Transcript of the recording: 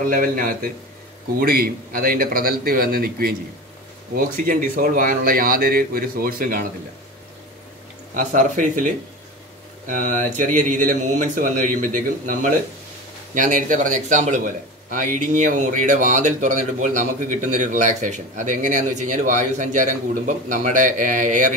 ലെവലിനകത്ത് കൂടുകയും അതതിന്റെ പ്രതലത്തിൽ വന്ന് നിൽക്കുകയും ചെയ്യും. ഓക്സിജൻ ഡിസോൾവ് ആകാനുള്ള യാതൊരു ഒരു സോഴ്സും കാണത്തില്ല. ആ സർഫേസിൽ ചെറിയ രീതിയിൽ മൂവ്മെൻറ്റ്സ് വന്നു കഴിയുമ്പോഴത്തേക്കും നമ്മൾ, ഞാൻ നേരത്തെ പറഞ്ഞ എക്സാമ്പിൾ പോലെ, ആ ഇടുങ്ങിയ മുറിയുടെ വാതിൽ തുറന്നിടുമ്പോൾ നമുക്ക് കിട്ടുന്നൊരു റിലാക്സേഷൻ അതെങ്ങനെയാണെന്ന് വെച്ച് കഴിഞ്ഞാൽ വായു സഞ്ചാരം കൂടുമ്പം നമ്മുടെ എയർ.